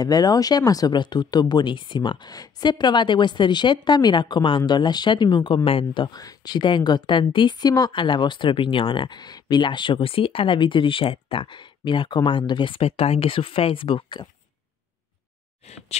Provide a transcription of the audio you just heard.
Veloce ma soprattutto buonissima. Se provate questa ricetta, mi raccomando, lasciatemi un commento, ci tengo tantissimo alla vostra opinione. Vi lascio così alla videoricetta. Mi raccomando, vi aspetto anche su Facebook. Ci